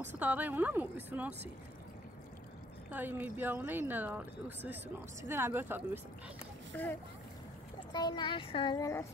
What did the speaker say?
ستاره اونم ایسوناسی. دایمی بیاونه این نداره. ایسوناسی. زين عبرت هذا مثلا.